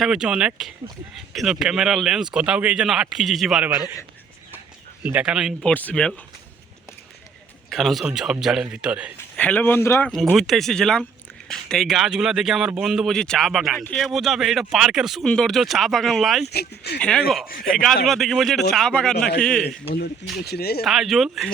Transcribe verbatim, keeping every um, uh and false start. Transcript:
করছি অনেক, কিন্তু ক্যামেরার লেন্স কোথাও গিয়ে যেন আটকে যাচ্ছি বারে বারে, দেখানো ইম্পসিবল, কারণ সব ঝোপঝাড়ের ভিতরে। হ্যালো বন্ধুরা, ঘুরতে এসেছিলাম, তো এই গাছগুলো দেখে আমার বন্ধু বলছি চা বাগান। কে বোঝাবে এটা পার্কের সৌন্দর্য, চা বাগান লাই। হ্যাঁ গো, এই গাছগুলো দেখে বলছি এটা চা বাগান নাকি? বন্ধু কি করছি রে? তাইজুল।